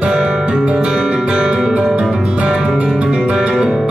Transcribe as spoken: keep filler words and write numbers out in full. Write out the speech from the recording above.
(no speech)